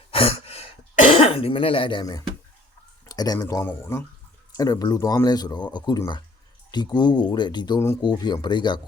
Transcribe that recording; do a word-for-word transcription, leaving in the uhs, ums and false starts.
ဒီမနေ့လည်းအဲ့တိုင်းပဲအဲ့တိုင်းပဲသွားမှာပေါ့နော်အဲ့တော့ဘယ်လိုသွားမလဲဆိုတော့အခုဒီမှာဒီကိုးကိုတဲ့ဒီသုံးလုံးကိုးဖြစ်အောင် break က